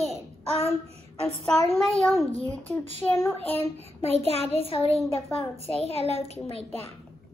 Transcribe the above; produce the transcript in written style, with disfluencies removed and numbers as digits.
I'm starting my own YouTube channel and my dad is holding the phone. Say hello to my dad.